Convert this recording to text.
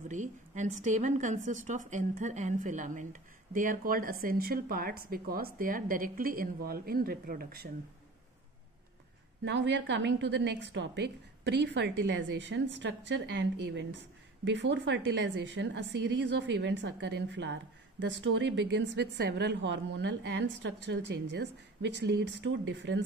Ovary and stamen consist of anther and filament. They are called essential parts because they are directly involved in reproduction. Now we are coming to the next topic, pre-fertilization, structure and events. Before fertilization, a series of events occur in flower. The story begins with several hormonal and structural changes which leads to different